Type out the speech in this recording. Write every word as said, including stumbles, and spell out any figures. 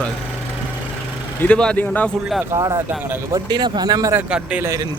இது பார்த்தீங்கன்னா ஃபுல்லாக காடாக தான் கிடக்கு. வெட்டின பனைமர கட்டையில் இருந்து.